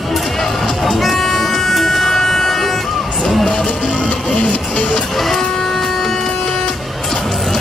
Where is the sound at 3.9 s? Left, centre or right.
Left.